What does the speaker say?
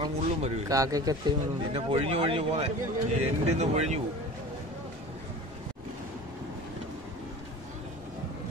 മുള്ളും വരും. കാക്കയ്ക്ക് എത്തിരി മുള്ളുണ്ട്. പിന്നെ പൊഴിഞ്ഞു പൊഴിഞ്ഞു പോന്നെ, ഈ എൻഡിന്ന് പൊഴിഞ്ഞു പോകും.